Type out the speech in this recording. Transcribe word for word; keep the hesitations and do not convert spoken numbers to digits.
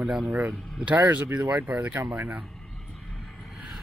Down the road. The tires will be the wide part of the combine now.